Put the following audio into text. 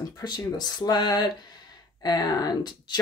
And pushing the sled and